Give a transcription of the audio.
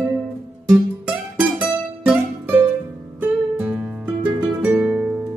(no speech)